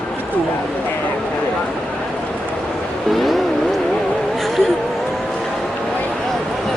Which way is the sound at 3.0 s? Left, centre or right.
Centre.